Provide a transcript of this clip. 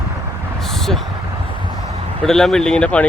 ശ്ശോ. ഇവിടെ എല്ലാം ബിൽഡിങ്ങിന്റെ പണി.